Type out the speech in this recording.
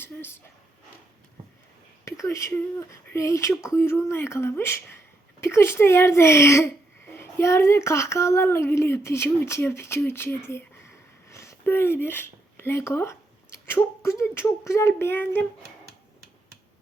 Pikachu Raichu kuyruğuna yakalamış. Pikachu da yerde kahkahalarla gülüyor. Pichu uçuyor, Pichu uçuyor diye. Böyle bir Lego. Çok güzel, çok güzel, beğendim.